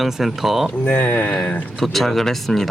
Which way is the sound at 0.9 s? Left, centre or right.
Left.